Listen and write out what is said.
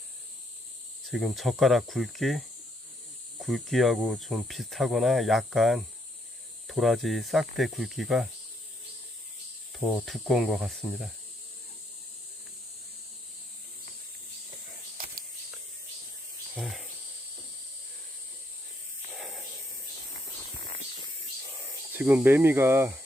지금 젓가락 굵기하고 좀 비슷하거나 약간 도라지 싹대 굵기가 더 두꺼운 것 같습니다. 지금 매미가